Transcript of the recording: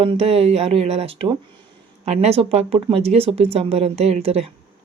ಅಂತ ಯಾರೂ ಹೇಳಲ್ಲ ಅಷ್ಟು. ಅಣ್ಣೆ ಸೊಪ್ಪು ಹಾಕ್ಬಿಟ್ಟು ಮಜ್ಜಿಗೆ ಸೊಪ್ಪಿನ ಸಾಂಬಾರು ಅಂತ ಹೇಳ್ತಾರೆ.